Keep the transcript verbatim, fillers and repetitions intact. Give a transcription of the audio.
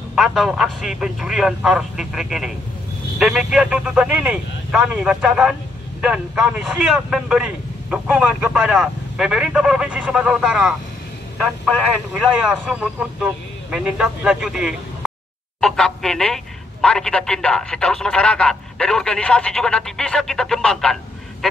Atau aksi pencurian arus listrik ini. Demikian tuntutan ini kami bacakan dan kami siap memberi dukungan kepada pemerintah Provinsi Sumatera Utara dan P L N wilayah Sumut untuk menindaklanjuti bekap ini. Mari kita tindak secara masyarakat, dari organisasi juga nanti bisa kita kembangkan.